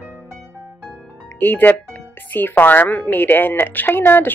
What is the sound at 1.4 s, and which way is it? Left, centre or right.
A woman's voice, left.